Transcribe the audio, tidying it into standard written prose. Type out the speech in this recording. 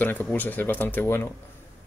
En el que pulses es bastante bueno.